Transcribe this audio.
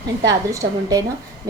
ఎంత అదృష్టం ఉంటేనో.